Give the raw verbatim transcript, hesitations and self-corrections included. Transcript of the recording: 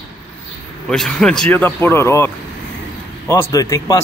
Hoje é o dia da pororoca. Nossa, doido, tem que passar.